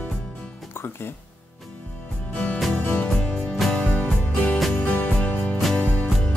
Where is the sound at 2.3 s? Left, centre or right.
Left.